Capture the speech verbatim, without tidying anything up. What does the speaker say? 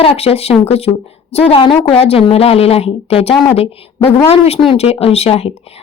राक्षस शंखचूड जो दानव कुळात जन्माला आलेला आहे, त्याच्यामध्ये भगवान विष्णूंचे अंश आहेत.